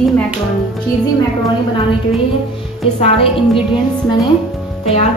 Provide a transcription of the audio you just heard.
Macaroni. चीज़ी macaroni बनाने के लिए ये सारे इंग्रेडिएंट्स मैंने तैयार।